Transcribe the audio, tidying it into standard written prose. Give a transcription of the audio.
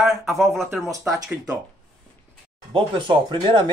A válvula termostática então. Bom, pessoal, primeiramente